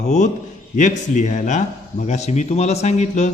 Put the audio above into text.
आहोत एक्स लिहायला. मगाशी मी तुम्हाला सांगितलं.